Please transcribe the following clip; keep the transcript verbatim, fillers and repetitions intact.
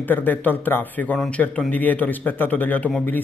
Interdetto al traffico, non certo un divieto rispettato dagli automobilisti.